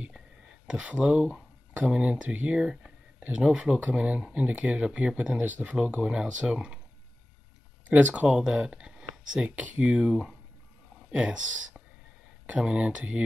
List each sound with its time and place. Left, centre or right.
0.1 s a sound: centre
2.0 s speech: right
6.0 s speech: centre
7.9 s speech: right
8.4 s speech: centre
8.8 s a sound: centre
9.6 s speech: right
9.9 s speech: centre
12.4 s speech: right